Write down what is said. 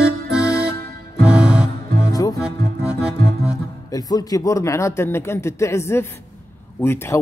شوف ال full keyboard معناته انك انت تعزف ويتحول.